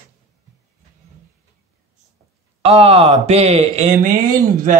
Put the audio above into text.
A, B, M-in və